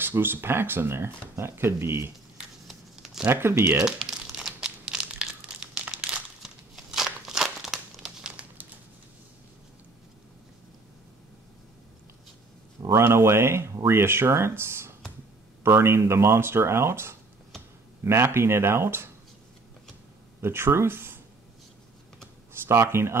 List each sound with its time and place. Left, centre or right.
0.0 s speech: right
3.3 s speech: right
3.7 s crumpling: centre
6.4 s a sound: centre
7.1 s crumpling: centre
12.8 s speech: right
20.3 s speech: right
22.5 s speech: right